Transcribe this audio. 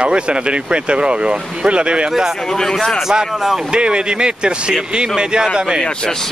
Ma questa è una delinquente proprio, quella deve andare, deve dimettersi immediatamente.